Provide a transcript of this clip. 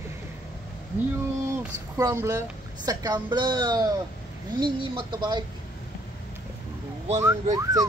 New Scrambler, Scrambler, mini motorbike, 110.